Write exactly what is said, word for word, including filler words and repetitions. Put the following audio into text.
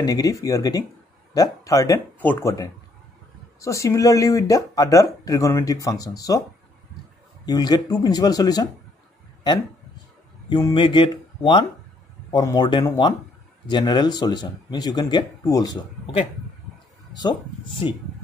Negative, you are getting the third and fourth quadrant. So similarly with the other trigonometric functions. So you will get two principal solution and you may get one or more than one general solution, means you can get two also. Okay, so see.